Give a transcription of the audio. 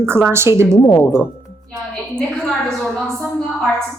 Kılan şey de bu mu oldu? Yani ne kadar da zorlansam da artık.